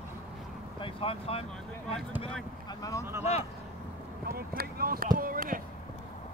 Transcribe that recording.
Dave, time, time. Right to the middle. And man on. Come on, Pete, last four, innit?